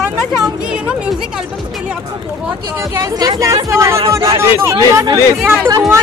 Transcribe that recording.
जानना चाहूंगी, music albums के लिए आपको बहुत Please, please, please.